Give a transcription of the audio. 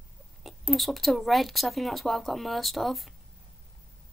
We'll swap it to red because I think that's what I've got most of.